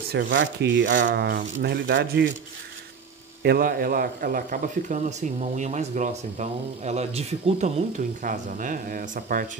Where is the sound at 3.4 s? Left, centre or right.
Right.